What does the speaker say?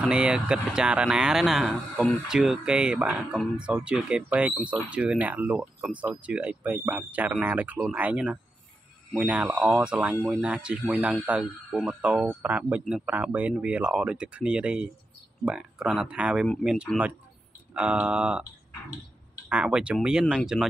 គ្នាគិតពិចារណាទេណាកុំជឿគេបាទកុំសូវជឿគេពេកកុំសូវជឿអ្នកលក់កុំសូវជឿអីពេកបាទពិចារណាដោយខ្លួនឯងណាមួយណាល្អស្រឡាញ់មួយណាជិះមួយហ្នឹងទៅព្រោះម៉ូតូប្រើប៊ិចនិងប្រើបេនវាល្អដូចតែគ្នាទេបាទគ្រាន់តែថាវាមានចំណុចអវិជ្ជមាននិងចំណុច។